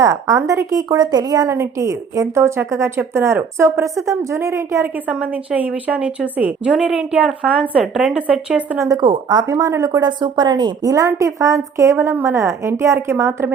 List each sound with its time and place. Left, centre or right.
0.0 s a woman's voice: right
5.0 s a woman's voice: centre
8.9 s a woman's voice: right
9.5 s a woman's voice: right
10.0 s a woman's voice: right